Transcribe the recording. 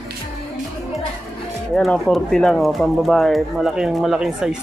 Ayan oh, 40 lang oh, pambabae. Malaking malaking size.